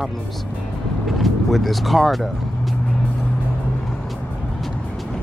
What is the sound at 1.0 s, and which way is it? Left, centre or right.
Speech, centre.